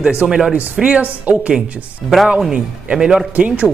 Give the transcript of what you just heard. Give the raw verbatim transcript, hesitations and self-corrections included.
São melhores frias ou quentes? Brownie é melhor quente ou